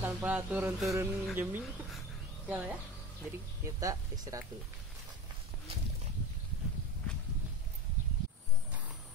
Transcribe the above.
Tanpa turun-turun gaming. Oke lah ya. Jadi kita istirahat dulu.